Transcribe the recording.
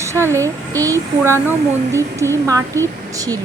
সালে এই পুরানো মন্দিরটি মাটির ছিল।